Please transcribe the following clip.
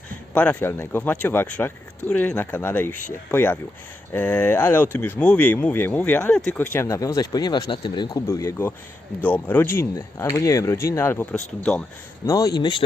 Parafialnego w Maciowakrzach, który na kanale już się pojawił. Ale o tym już mówię i mówię i mówię, ale tylko chciałem nawiązać, ponieważ na tym rynku był jego dom rodzinny. Albo nie wiem, rodzinny, albo po prostu dom. No i myślę,